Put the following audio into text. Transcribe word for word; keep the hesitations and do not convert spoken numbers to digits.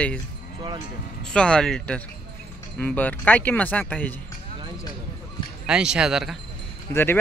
सोळा लिटर. सोळा लिटर. बर, काय किंमत सांगता ह्याची? ऐंशी हजार का? जरी.